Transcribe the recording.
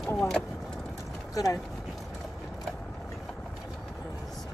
Oh wow. Good eye.